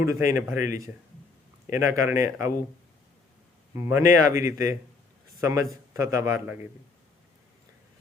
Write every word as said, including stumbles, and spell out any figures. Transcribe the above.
થઈને ભરેલી છે. એના કારણે આવું મને આવી રીતે સમજ થતાં વાર લાગી હતી.